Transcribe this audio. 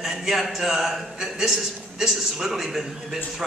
And yet, this has literally been thrown.